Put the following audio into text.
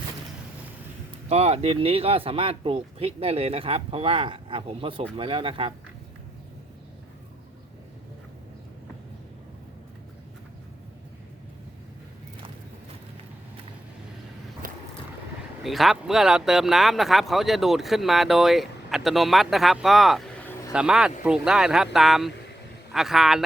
ก็ดินนี้ก็สามารถปลูกพริกได้เลยนะครับ เพราะว่าผมผสมไว้แล้วนะครับ นี่ครับเมื่อเราเติมน้ำนะครับ เขาจะดูดขึ้นมาโดยอัตโนมัตินะครับ ก็สามารถปลูกได้นะครับตาม อาคาร